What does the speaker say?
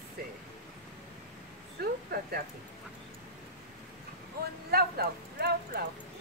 Super, Duffy. Und lauf, lauf, lauf, lauf.